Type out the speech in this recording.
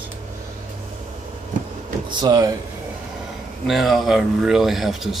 So now I really have to